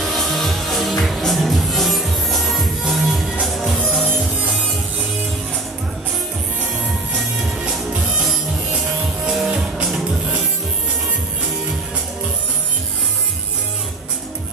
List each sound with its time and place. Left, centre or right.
0.0 s music: centre
4.1 s music: right
9.2 s music: centre